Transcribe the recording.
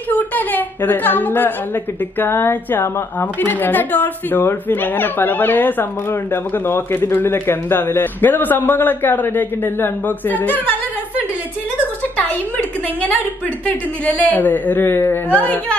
ക്യൂട്ടല്ലേ? അതെ, നല്ല നല്ല കിട്ടിക്കാഴ്ച ആമക്കുഞ്ഞാണ്, ഡോൾഫിൻ, അങ്ങനെ പല പല സംഭവങ്ങളുണ്ട്. നമുക്ക് നോക്കാം ഇതിന്റെ ഉള്ളിലൊക്കെ എന്താണല്ലേ. ഇങ്ങനെ സംഭവങ്ങളൊക്കെ അവിടെ റെഡി ആക്കിയിട്ടുണ്ട്, എല്ലാം അൺബോക്സ് ചെയ്ത്. നല്ല രസമുണ്ടല്ലേ? ചിലത് കുറച്ച് ടൈം എടുക്കുന്ന, എങ്ങനെ ഒരു പിടുത്തം കിട്ടുന്നില്ലല്ലേ? അതെ, ഒരു എന്താ.